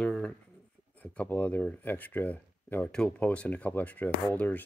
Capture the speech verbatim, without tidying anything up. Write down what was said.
A couple other extra, or tool posts and a couple extra holders.